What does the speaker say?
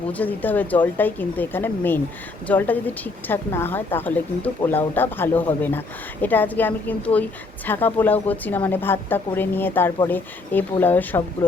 বুঝে দিতে হবে, জলটাই কিন্তু এখানে মেন। জলটা যদি ঠিকঠাক না হয় তাহলে কিন্তু পোলাওটা ভালো হবে না। এটা আজকে আমি কিন্তু ওই ছাঁকা পোলাও করছি না, মানে ভাতটা করে নিয়ে তারপরে এই পোলাওয়ের সবগুলো।